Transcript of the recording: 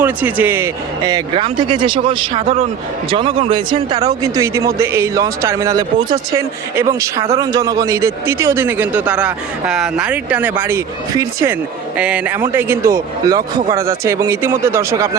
করেছি যে গ্রাম থেকে যে সকল সাধারণ জনগণ রয়েছেন তারাও কিন্তু ইতিমধ্যে এই লঞ্চ টার্মিনালে পৌঁছাচ্ছেন এবং সাধারণ জনগণ ঈদের তৃতীয় দিনে কিন্তু তারা নারীর টানে বাড়ি ফিরছেন, এমনটাই কিন্তু লক্ষ্য করা যাচ্ছে। এবং ইতিমধ্যে দর্শক আপনার।